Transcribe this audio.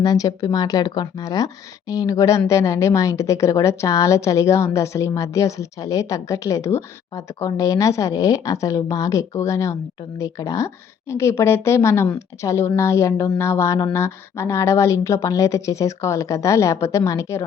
ఉందని చెప్పి మాట్లాడుకుంటున్నారా? నేను కూడా అంతేనండి. మా ఇంటి దగ్గర కూడా చాలా చలిగా ఉంది అసలు. ఈ మధ్య అసలు చలే తగ్గట్లేదు. 11 అయినా సరే అసలు బాగా ఎక్కువగానే ఉంటుంది ఇక్కడ. ఇంక ఇప్పుడైతే మనం చలి ఉన్నా, ఎండున్నా, వానున్నా మన ఆడవాళ్ళు ఇంట్లో పనులైతే చేసేసుకోవాలి కదా! లేకపోతే మనకే.